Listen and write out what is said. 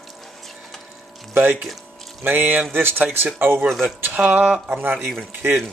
Bacon. Man, this takes it over the top. I'm not even kidding.